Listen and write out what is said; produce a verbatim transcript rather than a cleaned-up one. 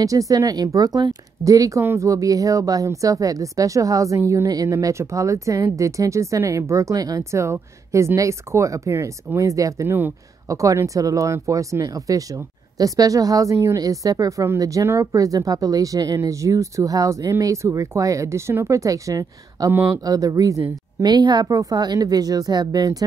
Detention Center in Brooklyn. Diddy Combs will be held by himself at the Special Housing Unit in the Metropolitan Detention Center in Brooklyn until his next court appearance Wednesday afternoon, according to the law enforcement official. The Special Housing Unit is separate from the general prison population and is used to house inmates who require additional protection, among other reasons. Many high-profile individuals have been